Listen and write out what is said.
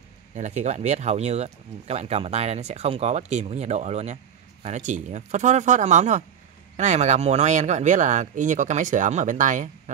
Nên là khi các bạn viết hầu như các bạn cầm ở tay đây nó sẽ không có bất kỳ một cái nhiệt độ nào luôn nhé. Và nó chỉ phớt phớt phớt ấm ấm thôi. Cái này mà gặp mùa Noel các bạn viết là y như có cái máy sưởi ấm ở bên tay ấy.